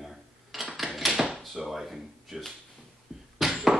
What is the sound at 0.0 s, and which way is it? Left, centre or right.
Dishes, centre.